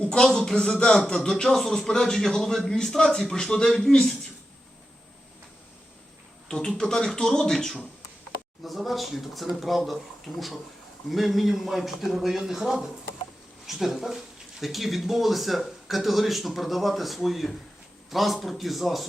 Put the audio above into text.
Указу президента до часу розпорядження голови адміністрації пройшло 9 місяців. То тут питання, хто родить що? На завершення, так це неправда, тому що ми мінімум маємо 4 районних ради, 4, так? Які відмовилися категорично передавати свої транспортні засоби.